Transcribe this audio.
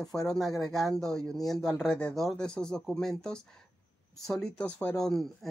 Fueron agregando y uniendo alrededor de esos documentos, solitos fueron.